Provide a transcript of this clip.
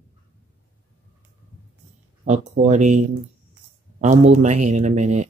According, I'll move my hand in a minute.